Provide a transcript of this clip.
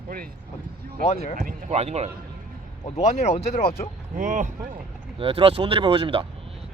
노한열? 골 아닌 걸 아니에요. 노한열 언제 들어갔죠? 네, 들어와서 좋은 드리블 보여줍니다.